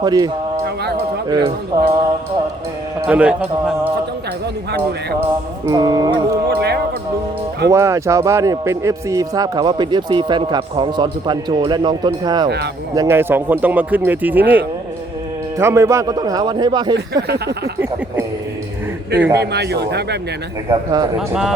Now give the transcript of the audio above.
พอดี ชาวบ้านเขาชอบ เออ ก็เลย เข้าสุพรรณ เขาต้องจ่ายซ่อนสุพรรณอยู่แล้ว อืม ก็ดูหมดแล้วก็ดู เพราะว่าชาวบ้านเนี่ยเป็น FC ทราบข่าวว่าเป็น FC แฟนคลับของสอนสุพรรณโชว์และน้องต้นข้าว ยังไงสองคนต้องมาขึ้นเวทีที่นี่ ถ้าไม่ว่างก็ต้องหาวันให้ว่างให้ได้ ครับใน เดี๋ยวมีมาอยู่ถ้าแบบเนี้ยนะ นะครับ มา